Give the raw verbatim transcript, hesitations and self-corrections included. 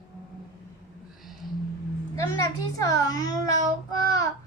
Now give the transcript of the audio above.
ลำดับที่สองเราก็